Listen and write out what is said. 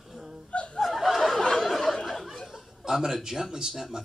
I'm going to gently snap my